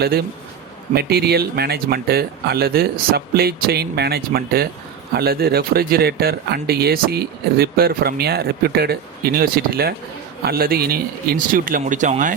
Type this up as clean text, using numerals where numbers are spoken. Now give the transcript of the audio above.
அல்லது material management அல்லது supply chain management அல்லது refrigerator and AC repair from a reputed யூனிவர்சிட்டியில் அல்லது இன்ஸ்டியூட்டில் முடித்தவங்க.